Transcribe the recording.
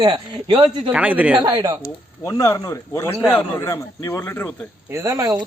யோசிச்சு கணக்கு தெரியாது. ஆயிடும். 1 600. 1 litre 600 gram. நீ 1 லிட்டர் ஊத்து. இதுதான் நாங்க.